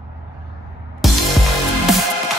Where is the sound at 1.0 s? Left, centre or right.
Centre.